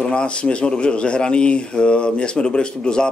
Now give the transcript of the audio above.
Pro nás, my jsme dobře rozehraný, měli jsme dobrý vstup do zápasu.